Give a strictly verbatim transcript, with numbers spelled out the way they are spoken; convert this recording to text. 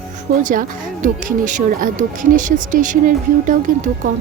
সোজা দক্ষিণেশ্বর। আর দক্ষিণেশ্বর স্টেশনের ভিউটাও কিন্তু কম।